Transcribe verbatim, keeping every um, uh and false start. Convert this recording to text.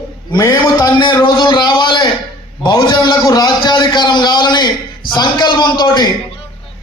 మేము తన్నే రోజులు రావాలి, బహుజనులకు రాజ్యాధికారం కావాలని సంకల్పంతో.